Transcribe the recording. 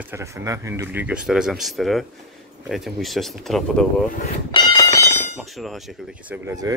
Tərəfindən hündürlüyü göstərəcəm sizlərə. Həyətin bu hissəsində trapı da var. Maşın rahat şəkildə keçə biləcək.